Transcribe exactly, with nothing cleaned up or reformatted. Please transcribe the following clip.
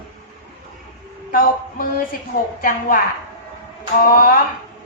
ตบมือ สิบหก จังหวะ พร้อม